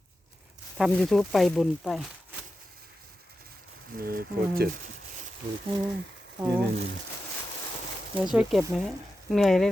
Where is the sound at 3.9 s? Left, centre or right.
Right.